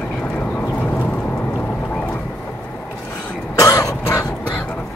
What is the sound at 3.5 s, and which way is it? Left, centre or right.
Cough, left.